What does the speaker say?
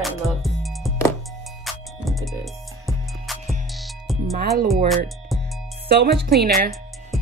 Look at this. My Lord, so much cleaner.